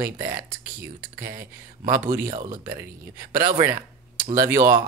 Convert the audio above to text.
Ain't that cute, okay? My booty hole look better than you. But over and out. Love you all.